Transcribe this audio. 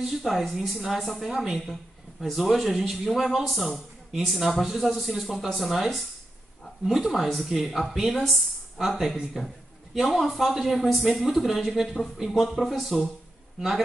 Digitais e ensinar essa ferramenta. Mas hoje a gente viu uma evolução em ensinar a partir dos raciocínios computacionais muito mais do que apenas a técnica. E é uma falta de reconhecimento muito grande enquanto professor. Na